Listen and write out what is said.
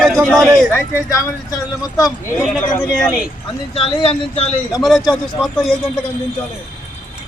చెందాలి. దయచేసి డ్యామరేజ్ ఛార్జీలు మొత్తం అందించాలి, అందించాలి. డెమరేజ్ ఛార్జెస్ మొత్తం ఏజెంట్లకు అందించాలి.